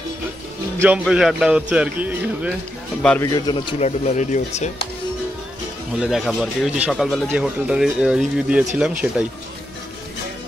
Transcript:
জম্পেশ আড্ডা হচ্ছে আর কি। এখানে বারবিকিউর জন্য চুলা টুলা রেডি হচ্ছে, হলে দেখাবো আর কি। ওই যে সকালবেলা যে হোটেলটা রিভিউ দিয়েছিলাম সেটাই।